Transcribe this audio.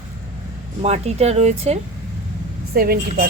মাটিটা রয়েছে 70%।